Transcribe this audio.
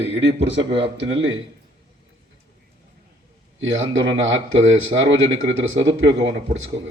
ಇಡೀ ಪುರಸಭೆ ವ್ಯಾಪ್ತಿನಲ್ಲಿ ಈ ಆಂದೋಲನ ಆಗ್ತದೆ. ಸಾರ್ವಜನಿಕರು ಇದರ ಸದುಪಯೋಗವನ್ನು ಪಡಿಸ್ಕೋಬೇಕು.